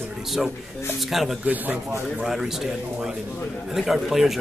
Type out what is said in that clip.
So that's kind of a good thing from a camaraderie standpoint, and I think our players are.